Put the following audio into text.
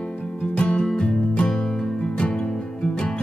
(no speech)